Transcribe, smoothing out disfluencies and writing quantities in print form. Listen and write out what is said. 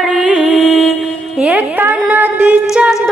एका नदीच्या.